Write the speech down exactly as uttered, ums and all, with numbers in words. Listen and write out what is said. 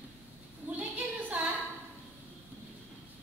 वूले के अनुसार।